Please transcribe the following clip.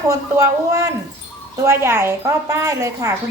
คนตัวอ้วน ตัวใหญ่ก็ป้ายเลยค่ะคุณ